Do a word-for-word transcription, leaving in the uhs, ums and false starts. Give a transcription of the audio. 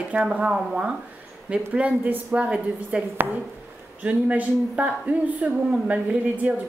Avec un bras en moins, mais pleine d'espoir et de vitalité. Je n'imagine pas une seconde, malgré les dires du